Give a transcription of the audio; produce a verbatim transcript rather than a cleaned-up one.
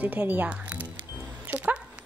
테리야. 줄까?